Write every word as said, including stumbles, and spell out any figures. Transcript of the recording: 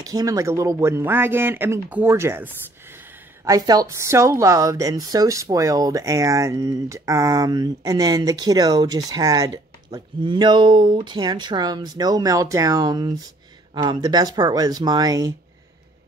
It came in like a little wooden wagon. I mean, gorgeous. I felt so loved and so spoiled, and, um, and then the kiddo just had like no tantrums, no meltdowns. Um, the best part was my